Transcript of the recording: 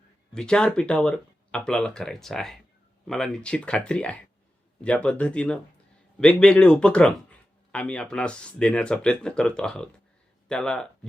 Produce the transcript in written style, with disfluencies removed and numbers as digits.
विचारपीठावर आपल्याला करायचं आहे. मला निश्चित खात्री आहे, ज्या पद्धतीनं वेगवेगळे उपक्रम आम्ही आपणास देण्याचा प्रयत्न करतो आहोत, त्याला.